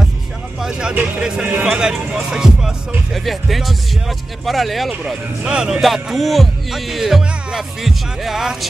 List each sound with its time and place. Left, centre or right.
0.6 s vehicle: centre
1.2 s speech: centre
1.7 s speech: centre
3.1 s music: centre
5.4 s music: centre